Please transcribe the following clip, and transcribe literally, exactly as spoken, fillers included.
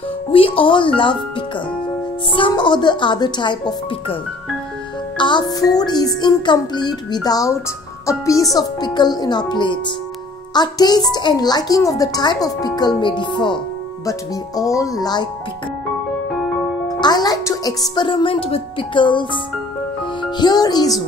We all love pickle, some or the other type of pickle. Our food is incomplete without a piece of pickle in our plate. Our taste and liking of the type of pickle may differ, but we all like pickle. I like to experiment with pickles. Here is